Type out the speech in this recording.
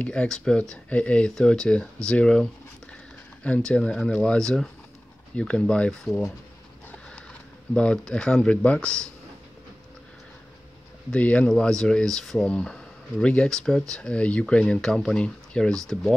RigExpert AA30-0 antenna analyzer. You can buy for about $100. The analyzer is from RigExpert, a Ukrainian company. Here is the box.